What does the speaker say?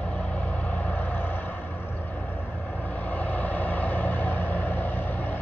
(no speech)